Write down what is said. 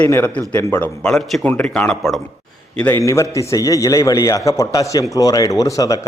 நிறத்தில் தென்படும், வளர்ச்சி குன்றி காணப்படும். இதை நிவர்த்தி செய்ய இலை வழியாக பொட்டாசியம் குளோரைடு 1%